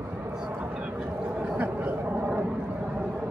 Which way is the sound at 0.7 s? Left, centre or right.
Centre.